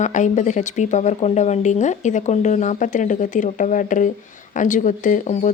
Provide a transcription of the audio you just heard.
50 HP power கொண்ட வண்டிங்க. இதை கொண்டு 42 கத்தி ரொட்டவேட்ரு, 5 கொத்து, 9.